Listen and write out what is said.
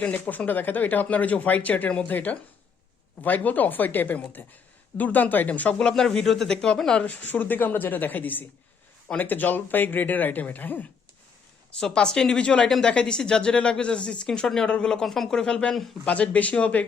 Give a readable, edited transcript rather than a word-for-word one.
নেক পোর্শনটা দেখা দাও। এটা আপনার ওই যে হোয়াইট চার্টের মধ্যে, এটা হোয়াইট বলতে অফ হোয়াইট টাইপের মধ্যে, দুর্দান্ত আইটেম। সবগুলো আপনার ভিডিওতে দেখতে পাবেন। আর শুরুর দিকে আমরা যেটা দেখাই দিছি, অনেকটা জলপাই গ্রেডের আইটেম এটা, হ্যাঁ। সো পাঁচটা ইন্ডিভিজুয়াল আইটেম দেখাই দিছি, যার যেটা লাগবে জাস্ট স্ক্রিনশট নিয়ে অর্ডারগুলো কনফার্ম করে ফেলবেন। বাজেট বেশি হবে।